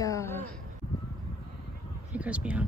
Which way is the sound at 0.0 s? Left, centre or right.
Centre.